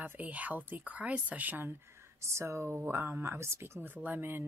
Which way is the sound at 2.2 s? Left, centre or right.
Right.